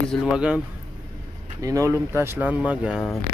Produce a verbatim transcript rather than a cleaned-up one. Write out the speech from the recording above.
Ezilmagan, linoleum tashlanmagan.